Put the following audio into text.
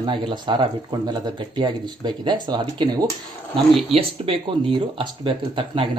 ಚೆನ್ನಾಗೆಲ್ಲ ಸಾರ ಬಿಟ್ಕೊಂಡ್ಮೇಲೆ ಅದು ಗಟ್ಟಿಯಾಗಿ ಇಷ್ಟು ಬೇಕಿದೆ. ಸೊ ಅದಕ್ಕೆ ನೀವು ನಮಗೆ ಎಷ್ಟು ಬೇಕೋ ನೀರು ಅಷ್ಟು ಬೇಕು ತಕ್ಕನಾಗಿ.